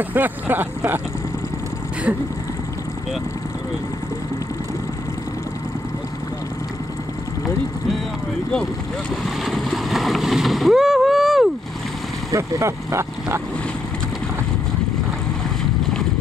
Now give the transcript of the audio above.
Yeah, I'm ready. You ready? Yeah, I'm ready. Here we go. Yeah. Woohoo!